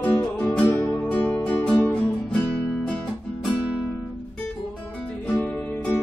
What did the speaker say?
Por ti.